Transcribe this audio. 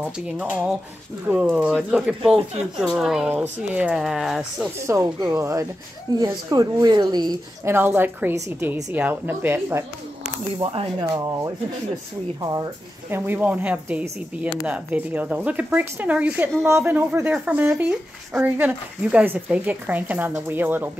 Being all good. Look at both you girls. Yes, so good. Yes, good Willie. And I'll let Crazy Daisy out in a bit, but we won't, I know, isn't she a sweetheart? And we won't have Daisy be in the video though. Look at Brixton. Are you getting loving over there from Evie? Or are you gonna, you guys, if they get cranking on the wheel, it'll be